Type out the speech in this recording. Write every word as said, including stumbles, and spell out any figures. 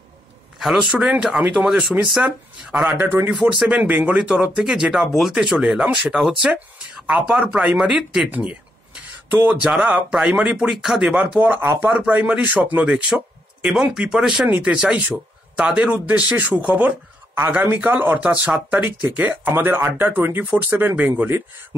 Hello student, আমি তোমাদের Sumit sir, আর আড্ডা twenty four seven বেঙ্গলির তরফ থেকে যেটা বলতে চলে এলাম সেটা হচ্ছে আপার প্রাইমারির টেট নিয়ে। তো যারা প্রাইমারি পরীক্ষা দেবার পর আপার প্রাইমারি স্বপ্ন দেখছো এবং প্রিপারেশন নিতে চাইছো, তাদের উদ্দেশ্যে সুখবর, আগামীকাল অর্থাৎ সাত তারিখ থেকে আমাদের আড্ডা twenty four seven বেঙ্গলির।